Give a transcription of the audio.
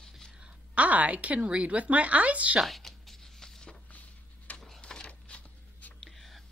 I can read with my eyes shut.